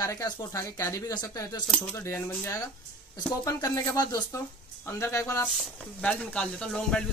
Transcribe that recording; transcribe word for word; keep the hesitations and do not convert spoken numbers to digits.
क्या इसको उठा के कैरी भी कर सकते हैं, तो इसको छोड़ दो डिजाइन बन जाएगा। इसको ओपन करने के बाद दोस्तों अंदर का एक बार आप बेल्ट निकाल देता हूँ, लॉन्ग बेल्ट भी।